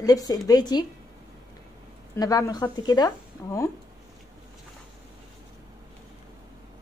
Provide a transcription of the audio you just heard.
لبس البيتي. أنا بعمل خط كده اهو.